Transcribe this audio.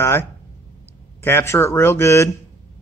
Capture it real good.